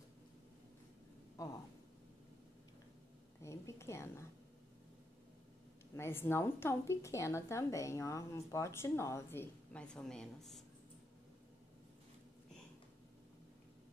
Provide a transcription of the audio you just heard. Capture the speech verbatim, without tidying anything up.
Ó, bem pequena. Mas não tão pequena também, ó, um pote nove, mais ou menos.